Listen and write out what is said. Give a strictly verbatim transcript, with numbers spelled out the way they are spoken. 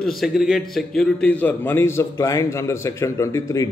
To segregate securities or monies of clients under section twenty-three.